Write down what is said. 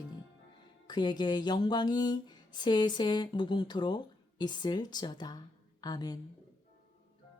그에게 영광이 세세 무궁토록 있을지어다. 아멘.